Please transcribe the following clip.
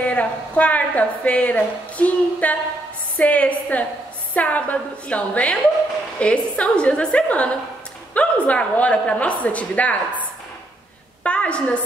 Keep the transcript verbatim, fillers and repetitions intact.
Quarta-feira, quinta, sexta, sábado. Estão vendo? Esses são os dias da semana. Vamos lá agora para nossas atividades? Página.